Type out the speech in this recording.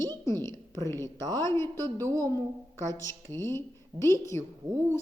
Літні прилітають додому качки, дикі гуси.